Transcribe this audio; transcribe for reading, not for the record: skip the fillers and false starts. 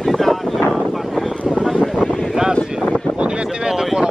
Italia, parte. Grazie, buon divertimento e buon